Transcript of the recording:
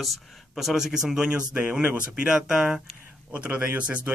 Pues ahora sí que son dueños de un negocio pirata, otro de ellos es dueño.